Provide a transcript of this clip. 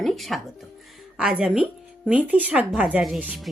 অনেক স্বাগত। আজ আমি মেথি শাক ভাজার রেসিপি।